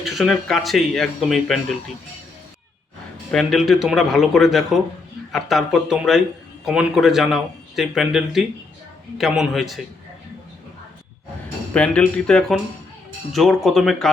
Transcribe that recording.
স্টেশনের কাছেই একদম এই প্যান্ডেলটি। প্যান্ডেলটি তোমরা ভালো করে দেখো আর তারপর তোমরাই কমেন্ট করে জানাও যে এই প্যান্ডেলটি কেমন হয়েছে। প্যান্ডেলটিতে এখন জোর কদমে কাজ।